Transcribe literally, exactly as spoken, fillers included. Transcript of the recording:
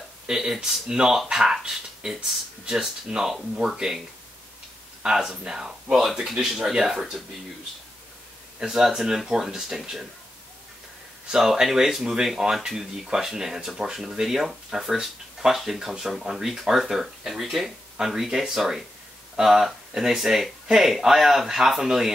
It, it's not patched. It's just not working as of now. Well, the conditions aren't Yeah. there for it to be used. And so that's an important distinction. So anyways, moving on to the question and answer portion of the video. Our first question comes from Enrique Arthur. Enrique? Enrique, sorry. Uh, and they say, hey, I have half a million.